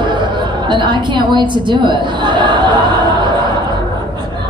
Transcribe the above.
And I can't wait to do it.